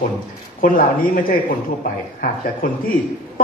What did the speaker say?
คนเหล่านี้ไม่ใช่คนทั่วไป หากแต่คนที่